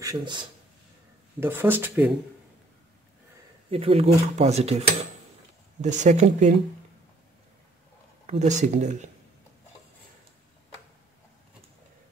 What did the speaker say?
The first pin, it will go to positive, the second pin to the signal.